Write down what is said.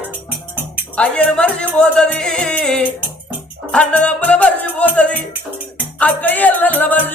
అయ్యను మర్చిపోతుంది, అన్నదమ్ముల మర్చిపోతుంది, అక్క ఎల్లల్ల మర్చి.